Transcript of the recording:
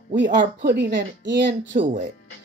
We are putting an end to it.